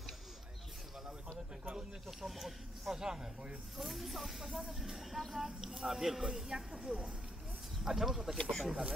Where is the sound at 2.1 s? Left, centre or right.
Centre.